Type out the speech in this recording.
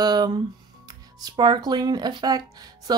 sparkling effect. So